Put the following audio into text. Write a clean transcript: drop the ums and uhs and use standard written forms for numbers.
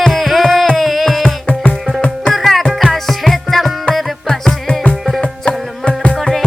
দূর আকাশে চাঁদের পাশে ঝলমল করে।